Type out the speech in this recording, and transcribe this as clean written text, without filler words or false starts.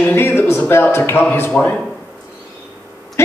That was about to come his way.